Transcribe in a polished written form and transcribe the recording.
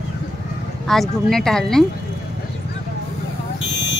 आज घूमने टहलने।